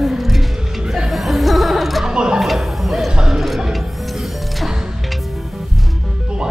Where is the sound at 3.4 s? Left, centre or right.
Centre.